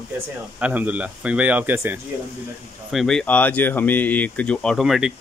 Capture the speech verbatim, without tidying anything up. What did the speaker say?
कैसे हैं आप? अल्हम्दुलिल्लाह। फ़हीम भाई, आप कैसे हैं? जी अल्हम्दुलिल्लाह ठीक ठाक। फ़हीम भाई, आज हमें एक जो ऑटोमेटिक।